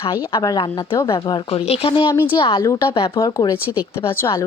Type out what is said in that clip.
খাই, আবার রান্নাতেও ব্যবহার করি। এখানে আমি যে আলুটা ব্যবহার করেছি দেখতে পাচ্ছ, আলু।